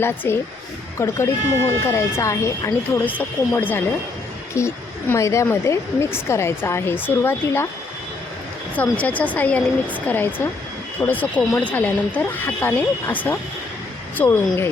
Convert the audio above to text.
तेलाचे कडकडीत मोहन करायचं आहे आणि थोडंसं कोमट झालं की मैद्यामध्ये मिक्स करायचं आहे. सुरुवातीला चमच्याच्या साहाय्याने मिक्स करायचं, थोडंसं कोमट झाल्यानंतर हाताने असं चोळून घ्यायचं.